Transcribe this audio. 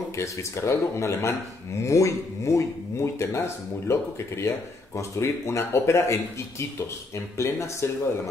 Que es Fitzcarraldo, un alemán muy, muy, muy tenaz, muy loco, que quería construir una ópera en Iquitos, en plena selva del